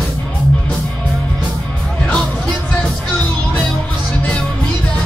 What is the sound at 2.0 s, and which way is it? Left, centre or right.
Music, centre.